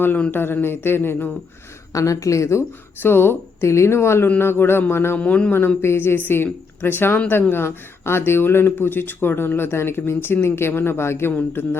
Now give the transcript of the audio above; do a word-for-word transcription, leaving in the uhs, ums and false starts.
వాళ్ళు ఉంటారని అయితే నేను అనట్లేదు. సో తెలియని వాళ్ళు ఉన్నా కూడా మన అమౌంట్ మనం పే చేసి ప్రశాంతంగా ఆ దేవుళ్ళని పూజించుకోవడంలో దానికి మించింది ఇంకేమన్నా భాగ్యం ఉంటుందా?